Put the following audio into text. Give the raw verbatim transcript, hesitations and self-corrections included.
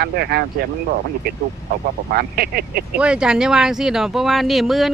เด้อฮะเทียมันบอกมันสิเป็นทุกข์เอาพอประมาณ โอ้ยอาจารย์อย่าวาจั่งซี้ดอกเพราะว่านี่มื้อ